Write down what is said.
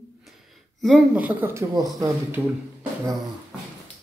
זהו, ואחר כך תראו אחרי הביטול.